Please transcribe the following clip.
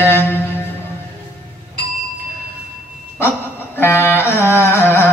Tất cả.